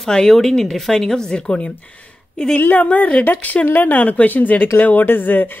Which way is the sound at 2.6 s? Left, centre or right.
Left.